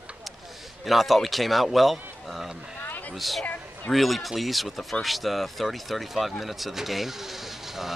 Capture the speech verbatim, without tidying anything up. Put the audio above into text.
You know, I thought we came out well. Um, was really pleased with the first uh, thirty, thirty-five minutes of the game. Uh,